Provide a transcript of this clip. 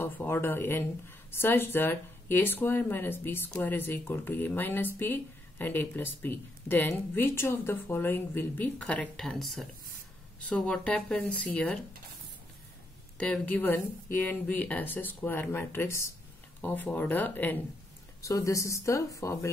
Of order n such that a square minus b square is equal to a minus b and a plus b. Then which of the following will be correct answer? So what happens here? They have given A and B as a square matrix of order n. So this is the formula.